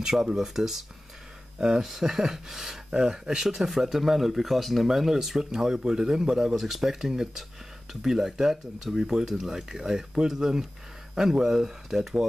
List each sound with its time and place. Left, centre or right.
0.0 s speech: centre
6.5 s speech: centre